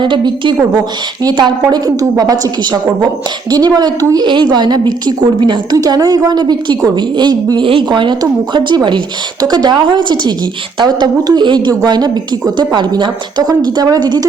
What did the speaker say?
গয়নাটা বিক্রি করব, নিয়ে তারপরে কিন্তু বাবা চিকিৎসা করব। গিনি বলে, তুই এই গয়না বিক্রি করবি না, তুই কেন এই গয়না বিক্রি করবি? এই এই গয়না তো মুখার্জি বাড়ির, তোকে দেওয়া হয়েছে ঠিকই, তবু তুই এই গয়না বিক্রি করতে পারবি না। তখন গীতা বলে, দিদি তুই